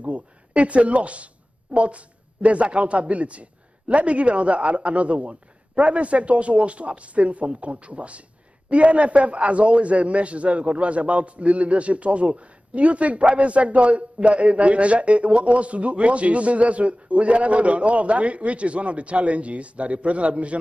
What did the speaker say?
Ago. It's a loss, but there's accountability. Let me give you another one. Private sector also wants to abstain from controversy. The NFF has always enmeshed itself in controversy about the leadership tussle. Do you think private sector wants to do business with the NFF, with all of that? Which is one of the challenges that the present administration